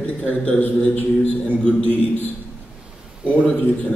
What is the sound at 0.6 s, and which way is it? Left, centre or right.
A man's voice, left.